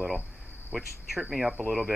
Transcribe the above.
Little, which tripped me up a little bit.